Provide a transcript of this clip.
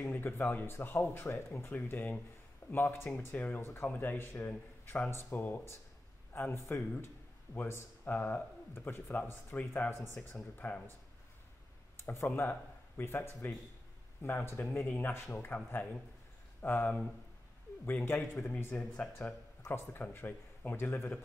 Good value. So the whole trip, including marketing materials, accommodation, transport, and food, was the budget for that was £3,600. And from that, we effectively mounted a mini national campaign. We engaged with the museum sector across the country, and we delivered a